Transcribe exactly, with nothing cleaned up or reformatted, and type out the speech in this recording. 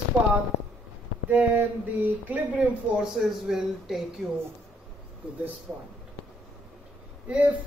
Path, then the equilibrium forces will take you to this point. If